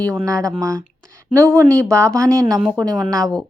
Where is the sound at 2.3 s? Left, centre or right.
Right.